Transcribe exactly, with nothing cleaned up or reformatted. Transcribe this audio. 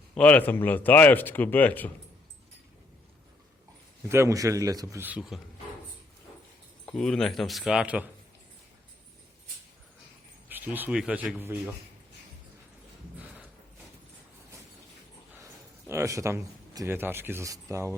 Ale tam latają, tylko beczo. I te musieli lecą sucho. Kurna, jak tam skaczą. Aż tu słychać, jak wyją. No jeszcze tam dwie taczki zostały.